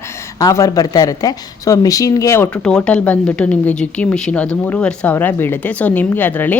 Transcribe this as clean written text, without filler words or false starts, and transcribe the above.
Offer ಬರ್ತಾ ಇರುತ್ತೆ. So ಮಿಷಿನ್ಗೆ ಒಟ್ಟು ಟೋಟಲ್ ಬಂದುಬಿಟ್ಟು ನಿಮಗೆ ಜುಕ್ಕಿ ಮಿಷಿನ್ 13,500 ಬೀಳುತ್ತೆ. ಸೊ ನಿಮಗೆ ಅದರಲ್ಲಿ.